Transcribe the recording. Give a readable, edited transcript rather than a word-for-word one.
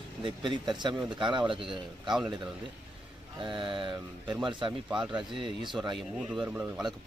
இந்த இப்போதைக்கு தற்சமயம் வந்து காணா வழக்கு காவல் நிலையத்தில் வந்து பெருமாள் சாமி, பால்ராஜ், ஈஸ்வரன் ஆகிய 3 பேர் மேலே வழக்கு.